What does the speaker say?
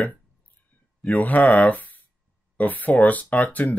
You have a force acting